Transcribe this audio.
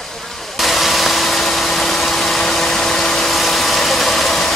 (no speech)